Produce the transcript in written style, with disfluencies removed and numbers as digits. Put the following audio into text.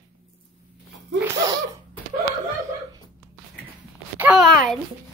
Come on.